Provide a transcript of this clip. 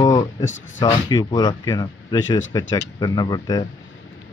तो इस साख के ऊपर रख के ना प्रेशर इसका चेक करना पड़ता है।